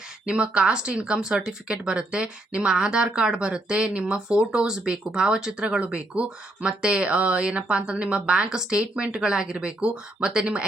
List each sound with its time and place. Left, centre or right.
0.3 s speech: centre